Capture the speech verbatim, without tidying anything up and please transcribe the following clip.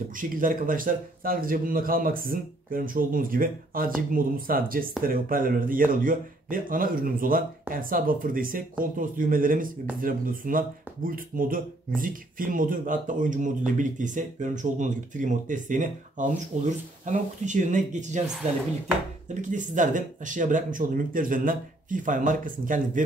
Bu şekilde arkadaşlar. Sadece bununla kalmaksızın görmüş olduğunuz gibi R G B modumuz sadece stereo hoparlörlerde yer alıyor. Ve ana ürünümüz olan yani subwoofer'da ise kontrol düğmelerimiz ve bizlere burada sunulan Bluetooth modu, müzik, film modu ve hatta oyuncu modu ile birlikte ise görmüş olduğunuz gibi Tri mod desteğini almış oluruz. Hemen kutu içeriğine geçeceğim sizlerle birlikte. Tabii ki de sizler de aşağıya bırakmış olduğum linkler üzerinden Fifine markasının kendi web